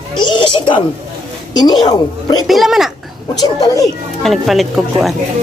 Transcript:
Iisi kang. Inihaw, prito. Pila man na? 80 lagi. Ay, nagpalit ko kuan.